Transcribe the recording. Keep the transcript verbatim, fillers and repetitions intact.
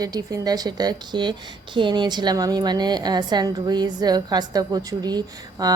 Tiffin দেয় সেটা খেয়ে খেয়ে নিয়েছিলাম আমি, মানে স্যান্ডউইচ, খাস্তা কচুরি।